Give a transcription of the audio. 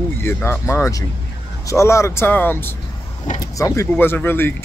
Year, not mind you. So a lot of times, some people wasn't really